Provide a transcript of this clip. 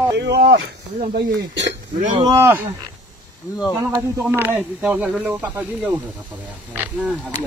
Iwa. Iwa. Kana katu to kama, tau lo papa di.